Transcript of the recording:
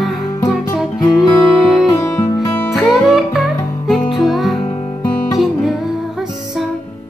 Dans ta bulle, traîner avec toi qui ne ressent.